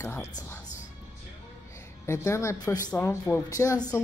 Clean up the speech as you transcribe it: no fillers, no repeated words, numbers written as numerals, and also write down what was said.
Hot sauce. And then I pushed the envelope just a